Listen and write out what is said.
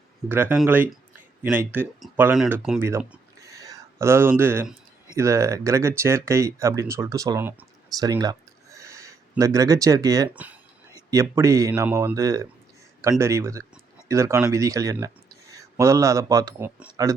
கிரகங்களை இணைத்து பலனெடுக்கும் விதம், அதாவது இதை கிரக சேர்க்கை அப்படின்னு சொல்லிட்டு சொல்லணும். சரிங்களா? இந்த கிரக சேர்க்கையை எப்படி நாம் கண்டறிவது, இதற்கான விதிகள் என்ன, முதல்ல அதை பார்த்துக்குவோம். அடுத்து.